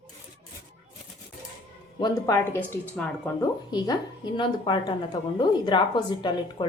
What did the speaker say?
ಒಂದು ಪಾರ್ಟ್ಗೆ ಸ್ಟಿಚ್ ಮಾಡಿಕೊಂಡು ಈಗ ಇನ್ನೊಂದು ಪಾರ್ಟನ್ನು ತಗೊಂಡು ಇದರ ಆಪೋಸಿಟಲ್ಲಿ ಇಟ್ಕೊಳ್ಳಿ.